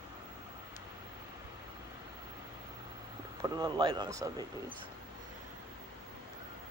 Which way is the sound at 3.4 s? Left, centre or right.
Centre.